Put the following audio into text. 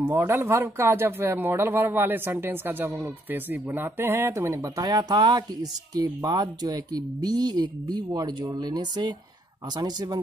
Modal verb का जब modal verb वाले सेंटेंस का जब हम लोग पैसिव बनाते हैं तो मैंने बताया था कि इसके बाद जो है कि बी, एक बी वर्ड जोड़ लेने से आसानी से बन।